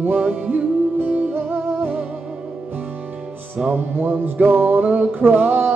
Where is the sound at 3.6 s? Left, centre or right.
Right.